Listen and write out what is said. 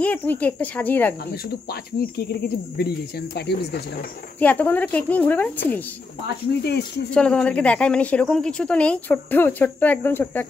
তুই কেকটা সাজিয়ে রাখবি। আমি শুধু 5 মিনিট কেক রেখেছি, বেরিয়ে গেছি। আমি পার্টি অফিস গেছিলাম। তুই এতক্ষণ ধরে কেক নিয়ে ঘুরে বেড়াচ্ছিলিস? 5 মিনিটে এসেছি। চলো তোমাদেরকে দেখাই, মানে সেরকম কিছু তো নেই, ছোট্ট ছোট্ট একদম ছোট্ট।